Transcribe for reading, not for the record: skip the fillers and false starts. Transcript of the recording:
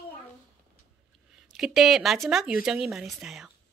그때 마지막 요정이 말했어요.